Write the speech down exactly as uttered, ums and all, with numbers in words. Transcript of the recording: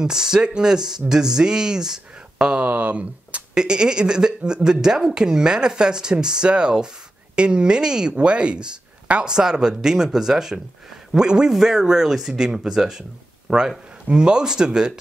Sickness, disease, um, it, it, the, the devil can manifest himself in many ways outside of a demon possession. We, we very rarely see demon possession, right? Most of it